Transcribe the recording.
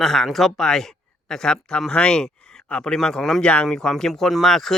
อาหารเข้าไปนะครับทำให้ปริมาณของน้ำยางมีความเข้มข้นมากขึ้น